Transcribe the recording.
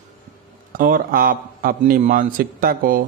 और आप अपनी मानसिकता को